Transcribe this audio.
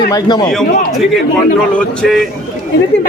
Mic নামাও। PMO থেকে control হচ্ছে।